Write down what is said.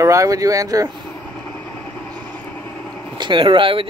I ride with you, Andrew? Can I ride with